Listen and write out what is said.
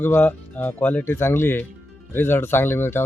किंवा क्वालिटी चांगली आहे, रिझल्ट चांगले मिळते.